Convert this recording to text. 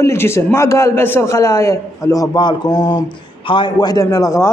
الجسم، ما قال بس الخلايا. خلوها ببالكم، هاي واحدة من الأغراض.